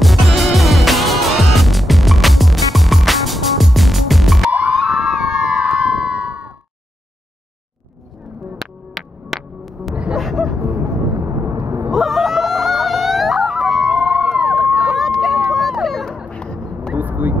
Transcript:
Тусклый.